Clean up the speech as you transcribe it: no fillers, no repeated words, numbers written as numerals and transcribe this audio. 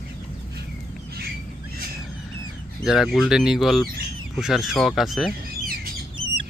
যারা golden eagle পোষার শখ আছে।